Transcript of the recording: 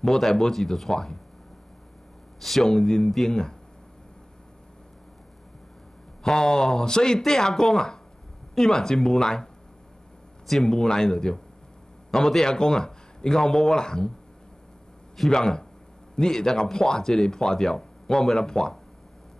无代无志就带去，上人顶啊！吼，所以底下讲啊，伊嘛真无奈，真无奈就对。那么底下讲啊，伊讲某某人，希望啊，你会当共破这个破掉，我欲来破。